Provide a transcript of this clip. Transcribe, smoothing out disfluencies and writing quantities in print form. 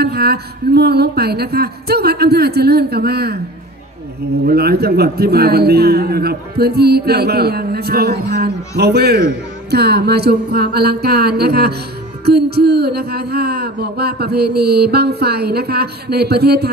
คะ มองลงไปนะคะ จังหวัดอำนาจเจริญก็มา โอ้โหหลายจังหวัดที่มาวันนี้นะครับ พื้นที่ใกล้เคียงนะคะหลายท่าน พาวเวอร์ ค่ะมาชมความอลังการนะคะ ขึ้นชื่อนะคะ ถ้าบอกว่าประเพณีบั้งไฟนะคะ ในประเทศไทย